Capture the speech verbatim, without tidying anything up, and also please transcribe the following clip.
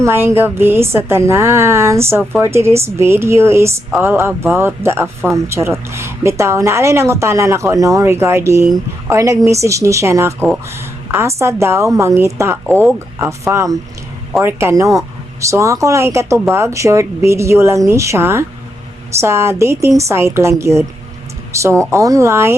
Maayong gabi sa tanan. So for today's video is all about the AFAM, charot. Bitaw, naalay nangutana nako, no, regarding or nag-message ni siya nako asa daw mangita og AFAM or kano. So ang ako lang ikatubag, short video lang ni siya, sa dating site lang yun. So online.